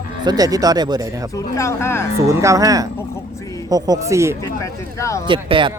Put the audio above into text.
สนใจติดต่อได้เบอร์ใดนะครับ 095 095 664 664 7879 78